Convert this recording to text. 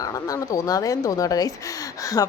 ആണെന്നാണ് തോന്നുന്നത്, അതേന്ന് തോന്നുന്നു കേട്ടോ ഗൈസ്.